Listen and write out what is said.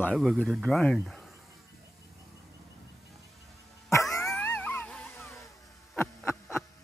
We've got a drone.